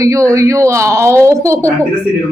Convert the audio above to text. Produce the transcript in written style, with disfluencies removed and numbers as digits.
ಅಯ್ಯೋ ಅಯ್ಯೋ.